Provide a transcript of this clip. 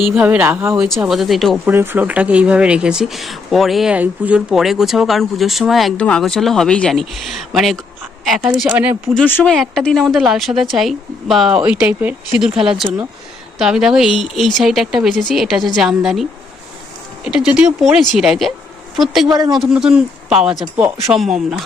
এইভাবে রাখা হয়েছে আপাতত। এটা ওপরের ফ্লোরটাকে এইভাবে রেখেছি, পরে পুজোর পরে গোছাবো, কারণ পুজোর সময় একদম আগোছালো হবেই জানি। মানে একাদশী মানে পুজোর সময় একটা দিন আমাদের লাল সাদা চাই বা ওই টাইপের সিঁদুর খেলার জন্য। তো আমি দেখো এই শাড়িটা একটা বেছেছি, এটা হচ্ছে জামদানি। এটা যদিও পরেছি এর আগে, প্রত্যেকবারে নতুন নতুন পাওয়া যায় সম্ভব না।